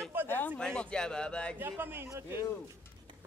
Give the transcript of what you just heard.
Manager bàbá They are coming, okay.